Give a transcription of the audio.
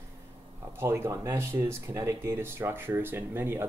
Polygon meshes, kinetic data structures, and many other.